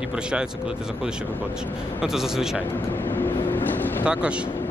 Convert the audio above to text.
І прощаються, коли ти заходиш і виходиш. Ну, це зазвичай так. Також.